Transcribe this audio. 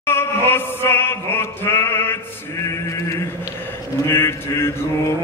Савотеці, ні ти.